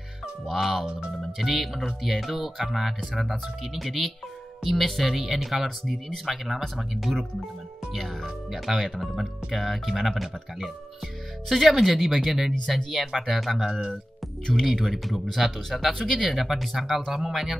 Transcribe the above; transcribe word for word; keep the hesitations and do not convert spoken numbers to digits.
Wow teman-teman. Jadi menurut dia itu karena ada Seren Tatsuki ini, jadi image dari Anycolor sendiri ini semakin lama semakin buruk teman-teman. Ya nggak tahu ya teman-teman gimana pendapat kalian. Sejak menjadi bagian dari Nijisanji E N pada tanggal Juli dua ribu dua puluh satu, Seren Tatsuki tidak dapat disangkal telah memainkan